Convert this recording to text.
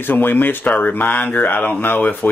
We missed our reminder. I don't know if we